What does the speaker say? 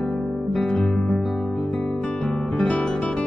(no speech)